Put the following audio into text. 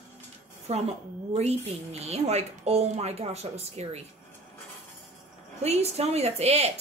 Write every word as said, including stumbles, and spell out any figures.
From raping me. Like, oh my gosh, that was scary. Please tell me that's it.